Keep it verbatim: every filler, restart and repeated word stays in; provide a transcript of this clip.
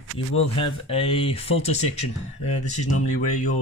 You will have a filter section. Uh, this is normally where your